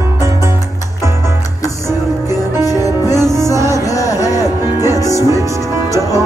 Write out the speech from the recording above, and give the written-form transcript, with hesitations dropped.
The silicon chip inside her head gets switched to.